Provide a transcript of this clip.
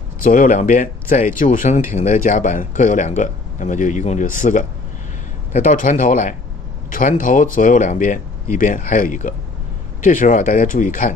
左右两边在救生艇的甲板各有两个，那么就一共就四个。再到船头来，船头左右两边一边还有一个。这时候啊，大家注意看。